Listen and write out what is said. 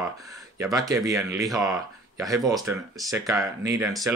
ja väkevien lihaa ja hevosten sekä niiden.